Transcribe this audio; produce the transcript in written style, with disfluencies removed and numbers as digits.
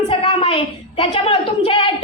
काम आहे. त्याच्यामुळे तुमच्या या.